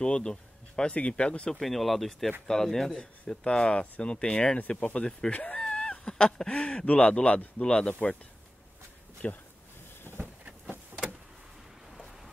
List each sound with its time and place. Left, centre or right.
0.0 s speech: centre
1.5 s speech: centre
3.0 s speech: centre
4.6 s speech: left
4.9 s speech: centre
7.9 s speech: left
9.2 s speech: left
10.1 s a sound: left
11.9 s a sound: centre